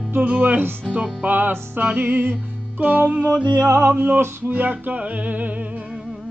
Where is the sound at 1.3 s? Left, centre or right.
Right.